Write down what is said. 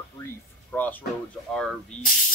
Reef Crossroads RV.